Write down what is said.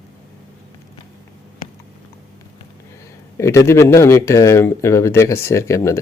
এটা দিবেন না, আমি একটা এভাবে দেখাচ্ছি আর কি আপনাদের।